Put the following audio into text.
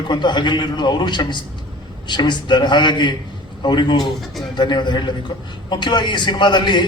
ಅಂತ ಹಗಲಿರುಳು ಅವರು ಶ್ರಮಿಸಿದ್ದಾರೆ. ಹಾಗಾಗಿ ಅವರಿಗೂ ಧನ್ಯವಾದ ಹೇಳಬೇಕು. ಮುಖ್ಯವಾಗಿ ಈ ಸಿನಿಮಾದಲ್ಲಿ.